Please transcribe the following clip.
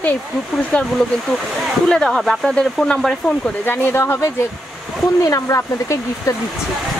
এই পুরস্কারগুলো কিন্তু তুলে দেওয়া হবে। আপনাদের ফোন নাম্বারে ফোন করে জানিয়ে দেওয়া হবে যে কোন দিন আমরা আপনাদেরকে গিফটটা দিচ্ছি।